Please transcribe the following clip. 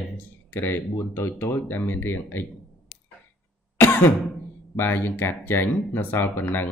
ការ៉េ4តូចតូចដែលមានរាង x បាទយើងកាត់ចេញនៅសល់ប៉ុណ្ណឹង។